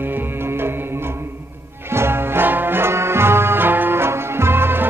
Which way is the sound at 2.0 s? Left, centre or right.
Right.